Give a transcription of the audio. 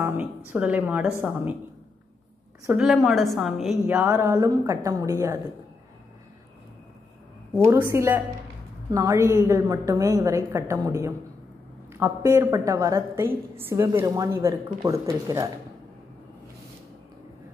சாமி சுடலை மாடசாமி. சுடலை மாடசாமியை யாராலும் கட்ட முடியாது. ஒரு சில நாழிகைகள் மட்டுமே இவரை கட்ட முடியும். அப்பேற்பட்ட வரத்தை சிவபெருமான் இவருக்கு கொடுத்திருக்கிறார்.